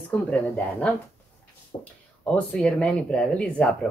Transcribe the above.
Prevedena. Ovo su Jermeni preveli zapravo.